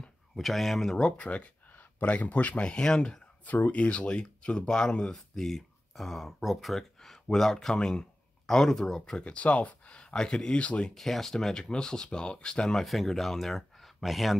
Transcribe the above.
which I am in the rope trick, but I can push my hand through easily through the bottom of the rope trick without coming out of the rope trick itself. I could easily cast a magic missile spell, extend my finger down there, my hand